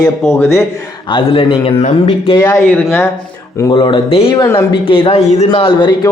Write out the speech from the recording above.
போகுது. அதில் நீங்கள் நம்பிக்கையாக இருங்க. உங்களோட தெய்வ நம்பிக்கை தான் இது நாள் வரைக்கும்.